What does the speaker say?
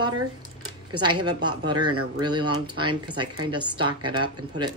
Butter, because I haven't bought butter in a really long time because I kind of stock it up and put it